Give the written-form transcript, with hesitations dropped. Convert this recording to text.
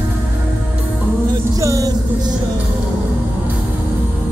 Or just for show?